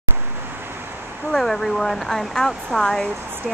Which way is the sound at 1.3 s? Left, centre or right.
Centre.